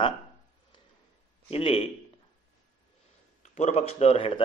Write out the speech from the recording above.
ಇಲ್ಲಿ ಪೂರ್ವಪಕ್ಷದವರು ಹೇಳ್ತಾರೆ.